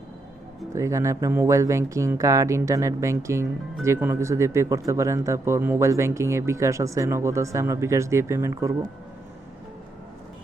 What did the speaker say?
তো এখানে আপনি mobile banking, card, internet banking যে কোনো কিছু দিয়ে পে করতে পারেন। তারপর মোবাইল ব্যাংকিংয়ে বিকাশ আছে, নগদ আছে, আমরা বিকাশ দিয়ে পেমেন্ট করব।